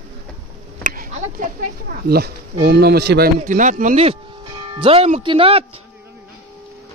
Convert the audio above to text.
ल ओम नमः शिवाय। मुक्तिनाथ मन्दिर, जय मुक्तिनाथ।